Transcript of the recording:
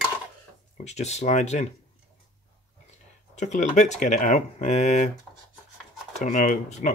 which just slides in. Took a little bit to get it out. Don't know, it's not